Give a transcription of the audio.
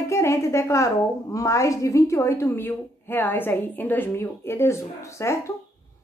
Requerente declarou mais de 28 mil reais aí em 2018, certo?